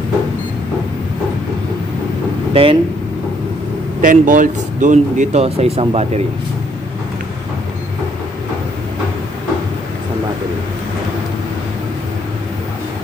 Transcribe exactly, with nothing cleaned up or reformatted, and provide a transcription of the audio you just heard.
ten, ten volts dun dito sa isang battery. Isang battery.